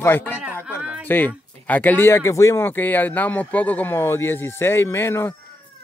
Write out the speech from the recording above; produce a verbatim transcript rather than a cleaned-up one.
Sí, aquel día que fuimos, que andábamos poco, como dieciséis menos.